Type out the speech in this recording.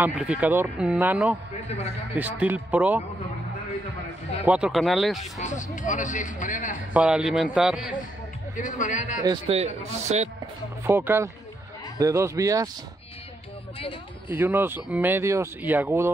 Amplificador Nano Steel Pro, 4 canales para alimentar este set focal de 2 vías y unos medios y agudos.